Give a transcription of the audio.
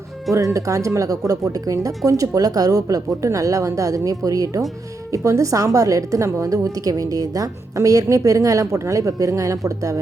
ஒரு 2 காஞ்ச மிளகாய் கூட போட்டுக்க வேண்டியதான். கொஞ்சம் போல் கருவேப்பிலை போட்டு நல்லா வந்து அதுவுமே பொரியட்டும். இப்போ வந்து சாம்பாரில் எடுத்து நம்ம வந்து ஊற்றிக்க வேண்டியது தான். நம்ம ஏற்கனவே பெருங்காயெல்லாம் போட்டனால இப்போ பெருங்காயெல்லாம் போட தேவை.